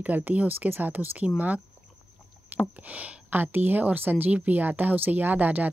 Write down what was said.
करती है। उसके साथ उसकी माँ आती है और संजीव भी आता है। उसे याद आ जाता।